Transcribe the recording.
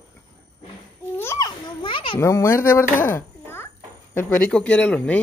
Y mira, no muerde. No muerde, ¿verdad? No. El perico quiere a los niños.